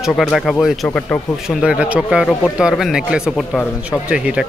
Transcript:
Choker দেখাবো, এই চোকারটাও খুব সুন্দর। এটা চোকারও পরতে পারবেন, নেকলেসও পরতে পারবেন, সবচেয়ে হিট।